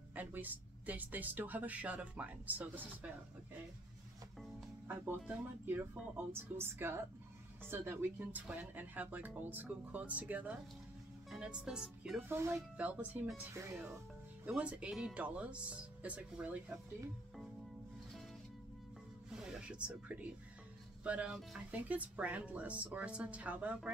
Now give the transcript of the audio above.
And they still have a shirt of mine, so this is fair, okay? I bought them a beautiful old school skirt so that we can twin and have like old school clothes together. And it's this beautiful like velvety material. It was $80. It's like really hefty. Oh my gosh, it's so pretty. But I think it's brandless, or it's a Taobao brand.